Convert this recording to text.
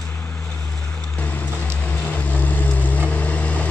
(no speech)